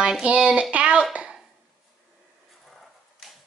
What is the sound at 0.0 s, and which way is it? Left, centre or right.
Speech, centre.